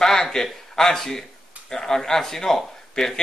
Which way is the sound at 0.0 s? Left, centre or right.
Centre.